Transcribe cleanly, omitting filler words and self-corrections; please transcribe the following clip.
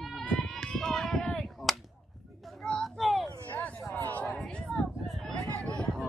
Go, Eddie!